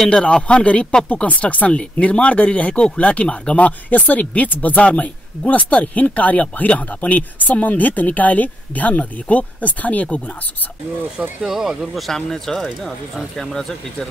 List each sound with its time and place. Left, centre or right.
0.1 s speech: left
11.4 s speech: centre
12.1 s speech: centre